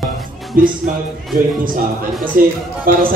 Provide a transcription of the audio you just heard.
Please mag-join po sa akin. Kasi para sa